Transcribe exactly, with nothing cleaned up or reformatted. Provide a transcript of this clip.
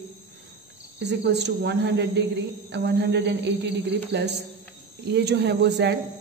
Is equals to one hundred degree one hundred and eighty degree plus ये जो है वो Z.